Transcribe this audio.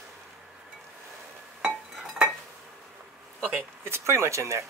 Okay, it's pretty much in there.